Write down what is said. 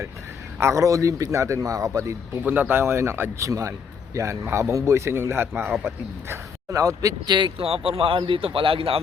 Acro Olympic natin, mga kapatid. Pupunta tayo ngayon ng Ajman. Yan, mahabang buhay sa inyong lahat, mga kapatid. Outfit check, mga pormahan dito, palagi na kami.